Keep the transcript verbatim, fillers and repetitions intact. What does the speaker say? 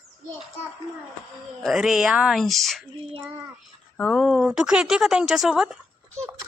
रेयांश. हो, तू खेळते का त्यांच्यासोबत?